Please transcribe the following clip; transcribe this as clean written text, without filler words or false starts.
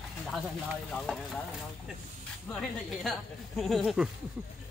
Đỡ lên thôi, lộn đỡ lên thôi. Máy là gì đó.